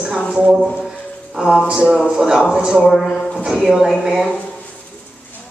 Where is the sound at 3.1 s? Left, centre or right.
Centre.